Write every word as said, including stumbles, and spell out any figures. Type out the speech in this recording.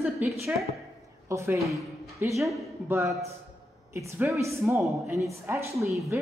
A picture of a pigeon, but it's very small and it's actually very